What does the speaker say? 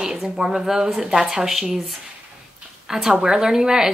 Is informed of those. That's how we're learning about it.